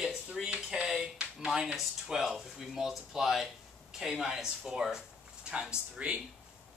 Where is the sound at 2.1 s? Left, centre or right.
Centre.